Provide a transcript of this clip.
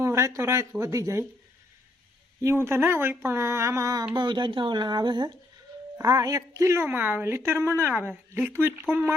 રાતો રાત વધી જાય એવું તો ના હોય, પણ આમાં બહુ જાજા ઓલા આવે છે. આ 1 કિલોમાં આવે, લીટરમાં ના આવે, લિક્વિડ ફોર્મમાં.